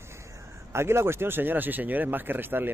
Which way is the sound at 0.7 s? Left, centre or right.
Right.